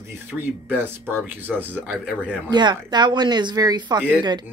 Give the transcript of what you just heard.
The three best barbecue sauces I've ever had in my life. Yeah, that one is very fucking good.